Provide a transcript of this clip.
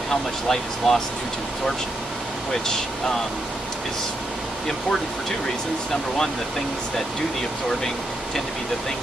How much light is lost due to absorption, which is important for two reasons. Number one, the things that do the absorbing tend to be the things